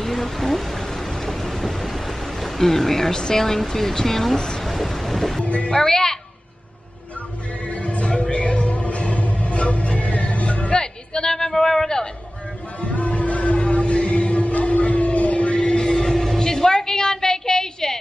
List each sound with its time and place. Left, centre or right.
0.0 s a sound: centre
3.2 s speech: centre
5.4 s speech: left
5.7 s speech: left
7.6 s music: left
10.7 s a sound: left
12.8 s music: left
15.5 s a sound: left
16.3 s music: left